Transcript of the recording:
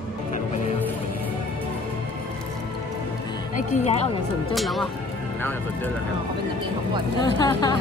ใส่ลงไปแล้วใส่ลงไปแล้ว ไอ้กีย้ายออกจากสวนเจิ้นแล้วอ่ะ น่าจะสนใจแล้วครับ เขาเป็นนักเรียนฮอกวอตส์.